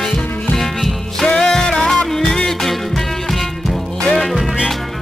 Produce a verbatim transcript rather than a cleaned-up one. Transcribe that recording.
Said I need you every.